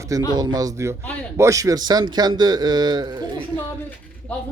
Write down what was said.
Vaktinde olmaz diyor. Aynen. Boş ver sen kendi Bu kuşun abi.